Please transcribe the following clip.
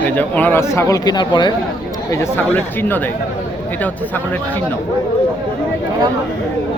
এই যে ওনারা ছাগল কেনার পরে এই যে ছাগলের চিহ্ন দেয়, এটা হচ্ছে ছাগলের চিহ্ন।